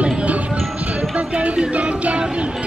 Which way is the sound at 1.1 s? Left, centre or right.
Right.